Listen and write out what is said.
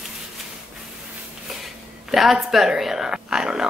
That's better, Anna. I don't know.